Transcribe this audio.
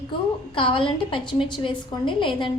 మీకు కావాలంటే పచ్చిమిర్చి వేసుకోండి, లేదంటే.